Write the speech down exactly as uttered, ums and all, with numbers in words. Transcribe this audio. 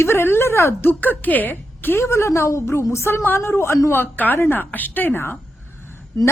ಇವರೆಲ್ಲರ ದುಃಖಕ್ಕೆ ಕೇವಲ ನಾವೊಬ್ರು ಮುಸಲ್ಮಾನರು ಅನ್ನುವ ಕಾರಣ ಅಷ್ಟೇನಾ?